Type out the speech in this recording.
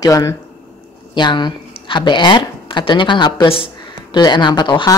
Kation yang HBr, kationnya kan H+, itu NH4OH.